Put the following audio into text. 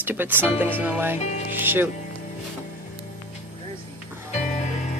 Stupid sun thing's in the way. Shoot. Where is he?